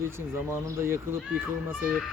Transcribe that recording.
İçin zamanında yakılıp yıkılma sebep.